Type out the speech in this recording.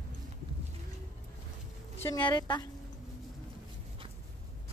Shun nga rita.